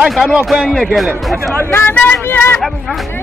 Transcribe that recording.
Esa ni wɔkwɛ hiɛ kɛlɛ.